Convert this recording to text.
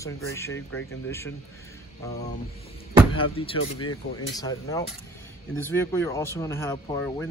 In great shape, great condition. We have detailed the vehicle inside and out. In this vehicle, you're also going to have power windows.